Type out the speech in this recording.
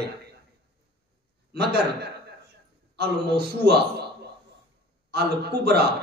है। मगर अल-मौसुआ अल-कुबरा।